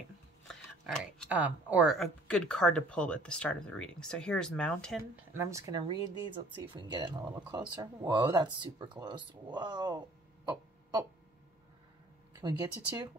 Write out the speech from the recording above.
All right, or a good card to pull at the start of the reading. So here's Mountain, and I'm just going to read these. Let's see if we can get in a little closer. Whoa, that's super close. Whoa. Oh, oh. Can we get to two?